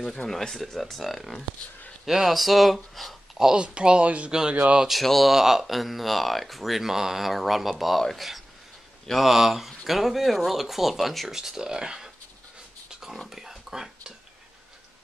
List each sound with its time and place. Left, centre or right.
0.0 s speech: centre
3.3 s speech: centre
4.3 s speech: centre
4.8 s speech: centre
13.3 s a sound: centre